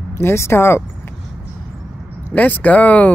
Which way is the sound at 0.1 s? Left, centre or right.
Left.